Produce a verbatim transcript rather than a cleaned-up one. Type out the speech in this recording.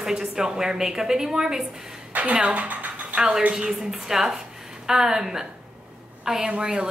I just don't wear makeup anymore because, you know, allergies and stuff. Um, I am wearing a